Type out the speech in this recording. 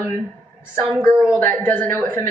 Some girl that doesn't know what